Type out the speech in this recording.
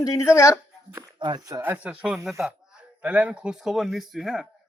নিয়ে যাবে আর। আচ্ছা আচ্ছা শোন নেতা, তাহলে আমি খোঁজ খবর নিচ্ছি, হ্যাঁ।